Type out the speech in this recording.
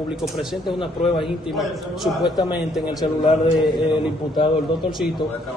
Público presente una prueba íntima supuestamente en el celular del imputado, el doctorcito.